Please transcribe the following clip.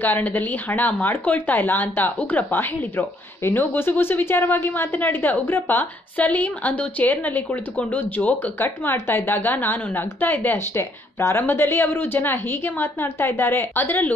ಕಾರಣದಲ್ಲಿ ಹಣ ಮಾಡ್ಕೊಳ್ತಾ ಇಲ್ಲ ಅಂತ ಉಗ್ರಪ್ಪ ಹೇಳಿದ್ರು. ಇನ್ನು ಗುಸುಗುಸು ವಿಚಾರವಾಗಿ ಮಾತನಾಡಿದ ಉಗ್ರಪ್ಪ, ಸಲೀಂ ಅಂದು ಚೇರ್ನಲ್ಲಿ ಕುಳಿತುಕೊಂಡು ಜೋಕ್ ಕಟ್ ಮಾಡ್ತಾ ಇದ್ದಾಗ ನಾನು ನಗ್ತಾ ಇದ್ದೆ ಅಷ್ಟೇ. ಪ್ರಾರಂಭದಲ್ಲಿ ಅವರು ಜನ ಹೀಗೆ ಮಾತನಾಡ್ತಾ ಇದ್ದಾರೆ, ಅದರಲ್ಲೂ.